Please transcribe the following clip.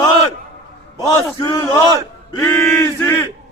Baskılar bizi.